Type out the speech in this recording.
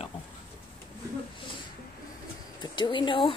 But do we know?